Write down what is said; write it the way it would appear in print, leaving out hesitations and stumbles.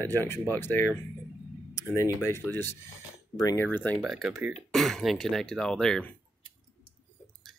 That junction box there, and then you basically just bring everything back up here and connect it all there.